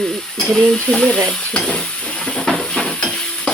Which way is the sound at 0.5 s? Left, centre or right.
Centre.